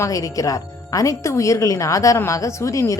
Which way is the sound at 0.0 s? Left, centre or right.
Left.